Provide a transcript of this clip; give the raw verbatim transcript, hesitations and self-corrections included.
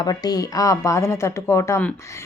కాబట్టి ఆ బాధను తట్టుకోవటం.